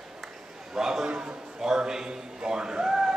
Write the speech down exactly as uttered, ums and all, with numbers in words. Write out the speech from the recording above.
Robert Harvey Garner.